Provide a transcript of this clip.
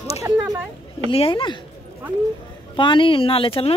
ले आई ना पानी ना ले चलना।